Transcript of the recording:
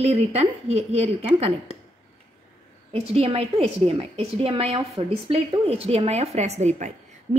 Written here you can connect HDMI to HDMI, HDMI of display to HDMI of Raspberry Pi.